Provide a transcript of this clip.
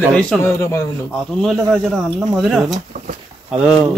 അതൊന്നുമല്ല സാധിച്ചേട്ടാ, നല്ല മധുരം. അത്.